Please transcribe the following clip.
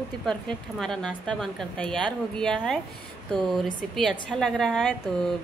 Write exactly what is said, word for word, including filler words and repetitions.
बहुत ही परफेक्ट हमारा नाश्ता बनकर तैयार हो गया है। तो रेसिपी अच्छा लग रहा है तो।